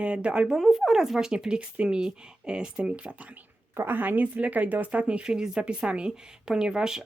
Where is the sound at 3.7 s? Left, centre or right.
Right.